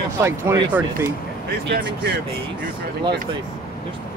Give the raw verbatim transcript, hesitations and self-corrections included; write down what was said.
It's like twenty to thirty feet. He's threatening kids. He was threatening A lot of kids. space.